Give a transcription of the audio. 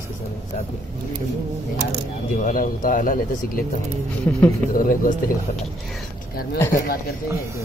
साथ में दीवाना होता आना नहीं तो सीख लेता हूँ। तो मैं दोस्त। घर में बात करते हैं।